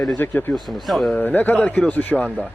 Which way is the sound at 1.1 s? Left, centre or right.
Left.